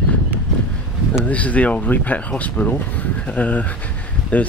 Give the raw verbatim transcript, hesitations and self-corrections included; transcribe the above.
And this is the old Repat Hospital. Uh, there's